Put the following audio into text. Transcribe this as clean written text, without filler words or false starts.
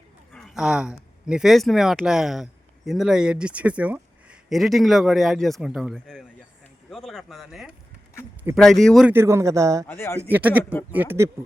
నీ ఫేస్ని మేము అట్లా ఇందులో అడ్జస్ట్ చేసాము, ఎడిటింగ్లో కూడా యాడ్ చేసుకుంటాంలే. యువతలు కట్టినా దాన్ని. ఇప్పుడు అది ఈ ఊరికి తిరిగి ఉంది కదా. అదే. ఇట్ట తిప్పు, ఇట్ట తిప్పు.